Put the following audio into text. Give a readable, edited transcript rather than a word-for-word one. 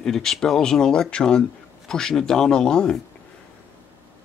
It expels an electron, pushing it down the line.